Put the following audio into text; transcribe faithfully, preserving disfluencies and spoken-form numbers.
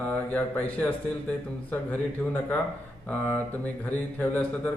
या पैसे असतील ते तुमचं घरी ठेवू नका. तुम्ही घरी ठेवले असलं तर.